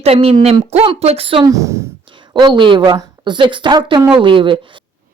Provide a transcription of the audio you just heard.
Вітамінним комплексом олива з екстрактом оливи.